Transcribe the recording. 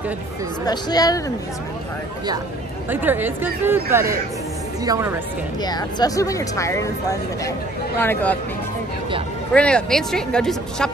Good food. Especially at an amusement park. Yeah. Like there is good food, but you don't want to risk it. Yeah, especially when you're tired and it's the end of the day. We want to go up Main Street. Yeah. We're going to go up Main Street and go do some shopping.